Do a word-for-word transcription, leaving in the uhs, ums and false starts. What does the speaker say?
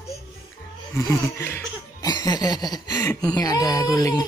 Nggak ada guling.